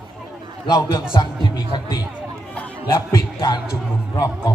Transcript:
เล่าเรื่องสั้นที่มีคติ และปิดการชุมนุมรอบกอง